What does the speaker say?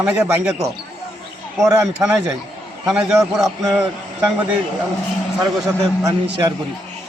থানাকে ভাঙ্গা পরে আমি থানায় যাই। থানায় যাওয়ার পর আপনার সাংবাদিক স্যারের সাথে আমি শেয়ার করি।